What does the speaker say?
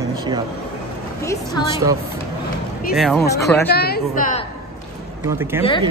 And she got some stuff. He's telling you guys that Yeah, I almost crashed over. You want the camera?